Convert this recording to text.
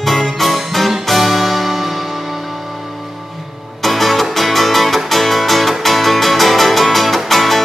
(no speech)